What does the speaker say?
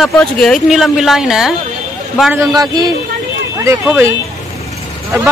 पहुंच गए, इतनी लंबी लाइन है बाणगंगा की। देखो भाई।